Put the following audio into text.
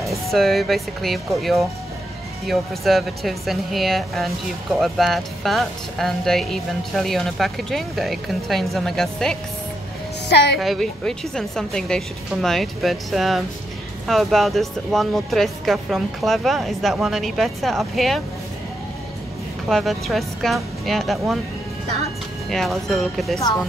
So basically you've got your preservatives in here, and you've got a bad fat, and they even tell you on the packaging that it contains omega-6. So okay, which isn't something they should promote, but how about this one more Tresca from Clever? Is that one any better up here? Clever Tresca, yeah, that one. That? Yeah, let's have a look at this one.